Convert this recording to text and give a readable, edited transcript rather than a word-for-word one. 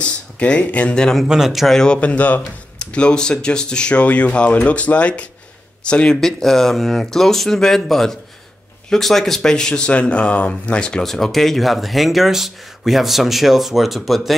Okay, and then I'm gonna try to open the closet just to show you how it looks like. It's a little bit close to the bed, but looks like a spacious and nice closet. Okay, you have the hangers. We have some shelves where to put things.